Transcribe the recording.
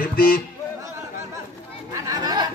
Di.